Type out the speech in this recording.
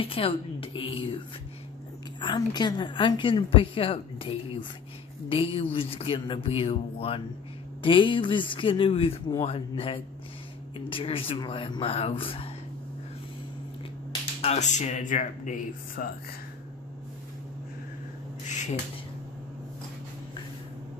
Pick out Dave. I'm gonna pick out Dave. Dave is gonna be the one. Dave is gonna be the one that enters my mouth. Oh shit, I dropped Dave. Fuck. Shit.